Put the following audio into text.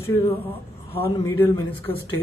Horn medial meniscus tear.